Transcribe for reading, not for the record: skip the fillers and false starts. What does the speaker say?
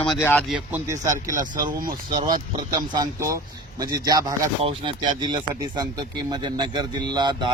मध्ये आज 29 तारखेला सर्वात प्रथम सांगतो, म्हणजे ज्या भागात पाऊस नाही त्या जिल्ह्यासाठी सांगतो की म्हणजे नगर जिल्हा,